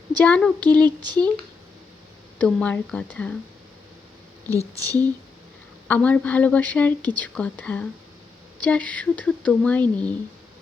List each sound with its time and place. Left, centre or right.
0.3 s speech: centre
1.0 s speech: centre
2.4 s speech: centre
4.4 s speech: centre
5.9 s a woman's voice: centre